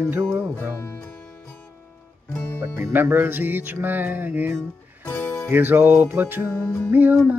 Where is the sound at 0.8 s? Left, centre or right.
Left.